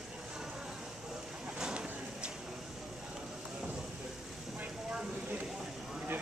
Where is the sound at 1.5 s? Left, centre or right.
Centre.